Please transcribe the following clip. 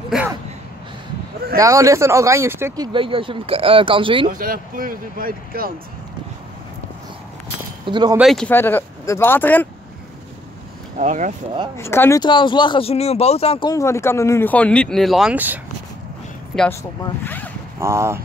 Daar ligt een oranje stukje, ik weet niet of je hem kan zien. We zijn echt pleuris bij de kant. We doen nog een beetje verder het water in. Ja, even, hè. Ik ga nu trouwens lachen als er nu een boot aankomt, want die kan er nu gewoon niet meer langs. Ja, stop maar. Ah.